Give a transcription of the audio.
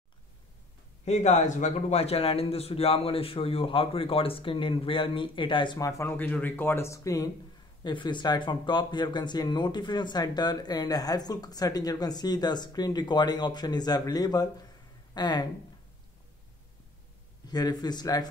Hey guys, welcome to my channel, and in this video I'm going to show you how to record a screen in Realme 8i smartphone. Okay, to record a screen, if you slide from top, here you can see a notification center and a helpful setting. Here you can see the screen recording option is available, and here if you slide